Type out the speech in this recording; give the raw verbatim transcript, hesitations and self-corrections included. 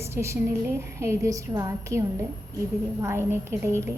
സ്റ്റേഷനിൽ എഴുതി വെച്ചൊരു വാക്യമുണ്ട്, ഇതിൽ വായനക്കിടയിൽ.